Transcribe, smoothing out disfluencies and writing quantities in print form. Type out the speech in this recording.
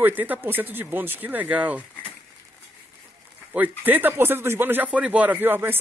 80% de bônus, que legal. 80% dos bônus já foram embora, viu?